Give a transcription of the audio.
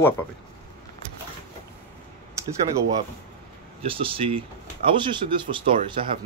Up, puppy. He's gonna go up just to see. I was using this for storage. I have